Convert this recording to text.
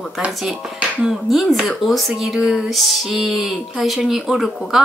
大事。もう人数多すぎるし、最初におる子が。